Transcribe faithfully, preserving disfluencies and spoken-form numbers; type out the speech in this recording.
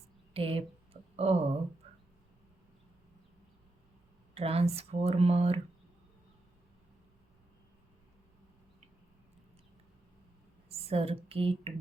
Step up transformer circuit.